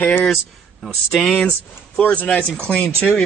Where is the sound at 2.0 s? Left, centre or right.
Left.